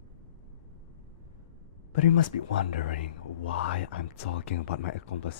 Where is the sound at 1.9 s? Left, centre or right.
Left.